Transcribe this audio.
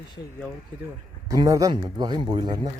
Şey yavru kedi var. Bunlardan mı? Bir bakayım boylarına.